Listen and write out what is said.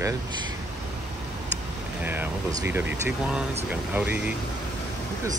Edge. And one of those VW Tiguans. We got an Audi. I think this